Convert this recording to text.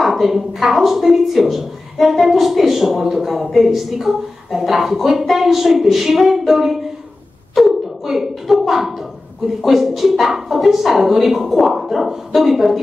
In un caos delizioso e al tempo stesso molto caratteristico, dal traffico intenso, i pescivendoli, tutto quanto di questa città fa pensare ad un ricco quadro dove i particolari.